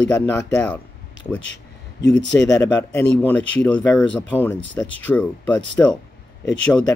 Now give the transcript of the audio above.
Got knocked out, which you could say that about any one of Chito Vera's opponents. That's true. But still, it showed that